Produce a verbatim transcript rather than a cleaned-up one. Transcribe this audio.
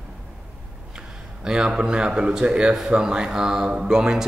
અહીંયા આપણને આપેલું છે એફ ડોમેન છે.